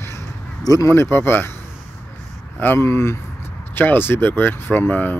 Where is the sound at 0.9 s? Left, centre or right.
Left.